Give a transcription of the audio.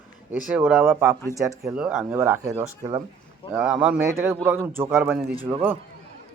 এসে ওরা আবার পাপড়ি চাট খেলো, আমি আবার আখের রস খেলাম। আমার মেয়েটাকে পুরো একদম জোকার বানিয়ে দিয়েছিল গো।